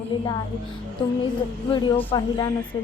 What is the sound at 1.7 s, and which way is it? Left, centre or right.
Speech, centre.